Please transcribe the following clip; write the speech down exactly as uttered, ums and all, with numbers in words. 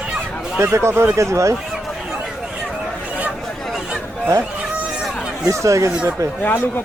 পেঁপে কত করে কেজি ভাই? হ্যাঁ, বিশ টাকা কেজি পেঁপে। আলু।